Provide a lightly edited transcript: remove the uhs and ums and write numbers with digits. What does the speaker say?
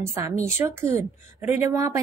สามีชั่วคืน เรียกได้ว่าเป็น